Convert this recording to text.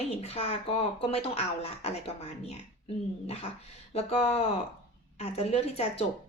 เห็นค่าก็ไม่ต้องเอาละอะไรประมาณเนี้ยนะคะ แล้วก็ อาจจะเลือกที่จะจบ